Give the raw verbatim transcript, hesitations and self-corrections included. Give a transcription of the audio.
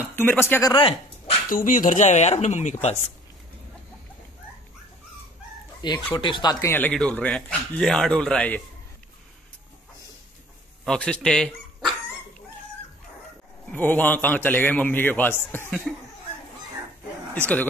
तू मेरे पास क्या कर रहा है? तू भी उधर जाएगा यार अपनी मम्मी के पास। एक छोटे उस्ताद कहीं अलग ही डोल रहे हैं, ये यहाँ डोल रहा है ये। रॉक्सी स्टे, वो वहां कहाँ चले गए मम्मी के पास। इसको देखो।